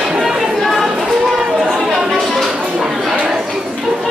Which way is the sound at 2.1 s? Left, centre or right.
Centre.